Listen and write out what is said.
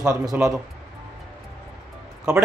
साथ में सुला दो। कपड़े।